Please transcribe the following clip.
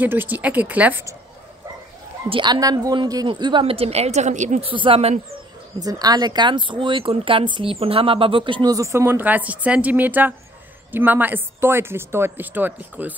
Hier durch die Ecke kläfft. Die anderen wohnen gegenüber mit dem Älteren eben zusammen und sind alle ganz ruhig und ganz lieb und haben aber wirklich nur so 35 Zentimeter. Die Mama ist deutlich, deutlich, deutlich größer.